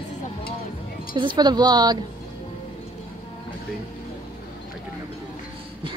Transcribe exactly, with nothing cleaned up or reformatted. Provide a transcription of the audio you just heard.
This is for the vlog. I think I can never do this.